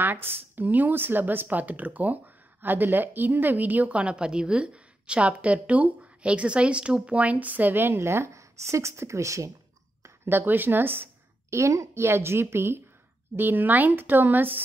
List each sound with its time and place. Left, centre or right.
0.0 s speech: right
7.2 s speech: right
10.0 s speech: right
11.5 s speech: right
13.4 s speech: right